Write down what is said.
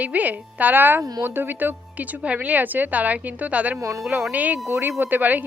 দেখবে তারা মধ্যবিত্ত কিছু ফ্যামিলি আছে, তারা কিন্তু তাদের মনগুলো অনেক গরিব হতে পারে।